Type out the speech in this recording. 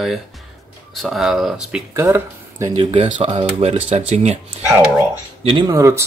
Soal speaker dan juga soal wireless chargingnya. Power off. Jadi menurut